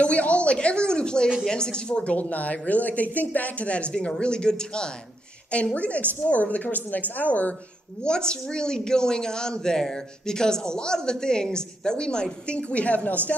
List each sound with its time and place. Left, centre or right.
0.0 s a woman's voice: left
2.1 s speech: left
5.8 s a woman's voice: left
8.0 s speech: centre